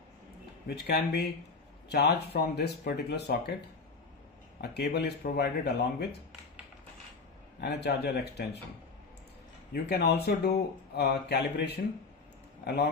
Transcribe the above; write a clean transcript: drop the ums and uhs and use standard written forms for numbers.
which can be charged from this particular socket. A cable is provided along with and a charger extension. You can also do a calibration along.